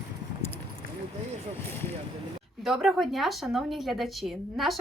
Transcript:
Доброго дня, шановні глядачі! Наша